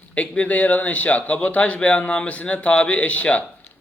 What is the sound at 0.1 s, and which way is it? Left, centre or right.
A man's voice, left.